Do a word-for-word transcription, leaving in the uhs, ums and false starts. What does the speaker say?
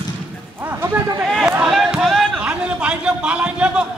Ball height లేపు, ball height లేపు.